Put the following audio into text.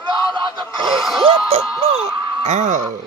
Oh, what the? No. Oh.